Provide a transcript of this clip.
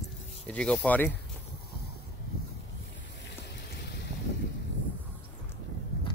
Did you go potty?